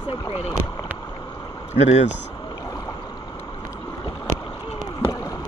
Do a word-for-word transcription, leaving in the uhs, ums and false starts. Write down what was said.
So pretty. It is.